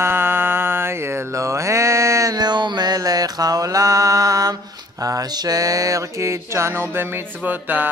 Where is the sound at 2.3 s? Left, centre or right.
Right.